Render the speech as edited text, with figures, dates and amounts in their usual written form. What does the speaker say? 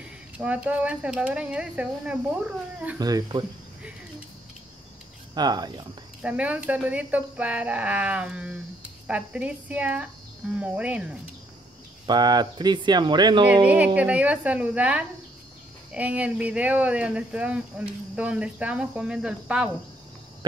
Como todo buen salvadoreño dice, uno es burro. Sí, pues. Ay, hombre. También un saludito para Patricia Moreno. Patricia Moreno. Le dije que la iba a saludar en el video de donde estábamos comiendo el pavo.